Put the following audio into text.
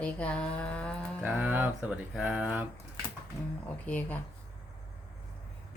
ดีค่ะ ครับ สวัสดีครับ โอเคค่ะ